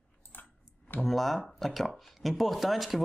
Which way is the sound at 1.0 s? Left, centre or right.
Centre.